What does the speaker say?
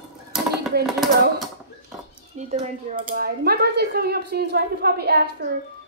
I need Ranjiro. Need the Ranjiro glide. My birthday's coming up soon, so I could probably ask for